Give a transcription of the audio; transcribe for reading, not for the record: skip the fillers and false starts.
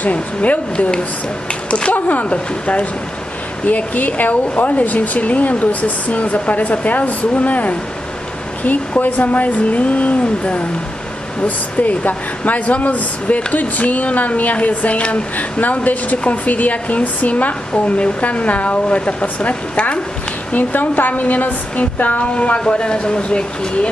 Gente, meu Deus do céu. Tô torrando aqui, tá, gente? E aqui é o... Olha, gente, lindo esse cinza. Parece até azul, né? Que coisa mais linda. Gostei, tá? Mas vamos ver tudinho na minha resenha. Não deixe de conferir aqui em cima o meu canal. Vai estar passando aqui, tá? Então tá, meninas. Então agora nós vamos ver aqui.